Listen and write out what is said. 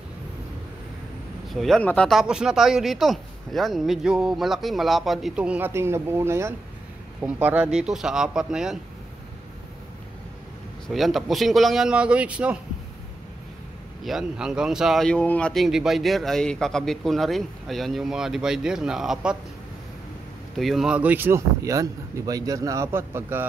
So yan, matatapos na tayo dito. Ayan, medyo malaki, malapad itong ating nabuo na yan kumpara dito sa apat na yan. So yan, tapusin ko lang yan mga gawiks, no. Yan, hanggang sa yung ating divider ay kakabit ko na rin. Ayan yung mga divider na apat. Ito yung mga gawiks, no. Yan, divider na apat. Pagka